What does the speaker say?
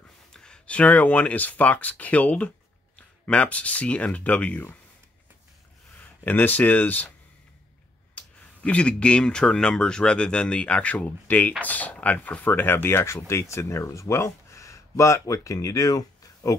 Scenario 1 is Fox Killed, maps C and W. And this gives you the game turn numbers rather than the actual dates. I'd prefer to have the actual dates in there as well. But what can you do?